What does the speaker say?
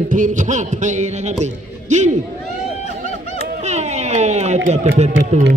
ทีมชาติไทยนะครับนี่ยิง เกือบจะเป็นประตู